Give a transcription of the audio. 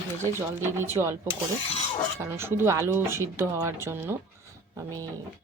ভেজে জল দিয়ে দিয়েছি অল্প করে, কারণ শুধু আলু সিদ্ধ হওয়ার জন্য আমি।